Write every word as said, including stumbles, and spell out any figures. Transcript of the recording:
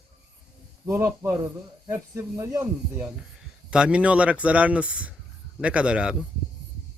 Dolap vardı. Hepsi bunlar yandı yani. Tahmini olarak zararınız ne kadar abi?